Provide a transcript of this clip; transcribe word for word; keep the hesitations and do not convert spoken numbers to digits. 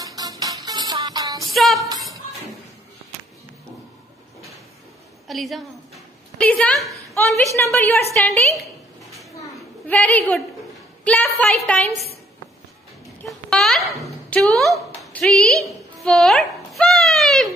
Stop. Aliza. Aliza, on which number you are standing? Five. Very good. Clap five times. One, two, three, four, five.